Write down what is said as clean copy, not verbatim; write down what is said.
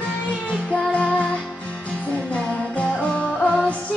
いから背中を押し。